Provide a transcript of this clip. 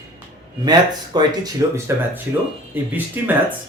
Maths কয়টি ছিল? 20টা math ছিল। এই 20টি ম্যাথস।